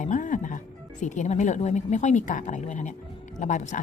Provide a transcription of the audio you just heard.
มากนะคะ สีเทียนนี่มันไม่เลอะด้วยไม่ค่อยมีกากอะไรด้วยนะคะเนี่ยระบายแบบสะอาด